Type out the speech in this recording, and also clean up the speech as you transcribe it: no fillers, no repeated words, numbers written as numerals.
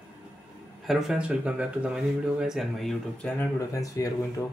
Hello friends, welcome back to the money video guys and my YouTube channel. Today friends, we are going to